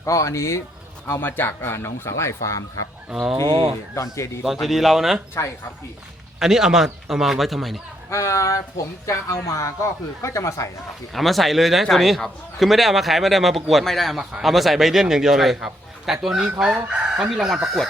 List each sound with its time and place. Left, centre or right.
0.0 s speech: left
1.2 s speech: left
3.1 s chicken: centre
3.9 s speech: left
4.6 s a man's voice: centre
6.4 s a man's voice: centre
8.1 s speech: left
11.1 s a man's voice: centre
16.4 s chicken: centre